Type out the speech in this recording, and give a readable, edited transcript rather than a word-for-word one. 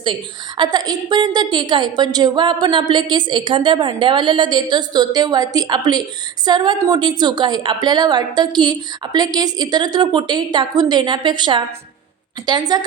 आता इथपर्यंत ठीक आहे, पण जेव्हा आपण आपले केस एखाद्या भांड्यावाल्याला देत असतो तेव्हा ती आपली सर्वात मोठी चूक आहे. आपल्याला वाटतं की आपले केस इतरत्र कुठेही टाकून देण्यापेक्षा त्यांचा.